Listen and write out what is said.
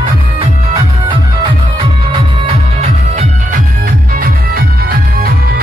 (no speech)